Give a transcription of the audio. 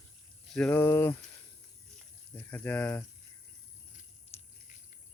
চলো দেখা যাক।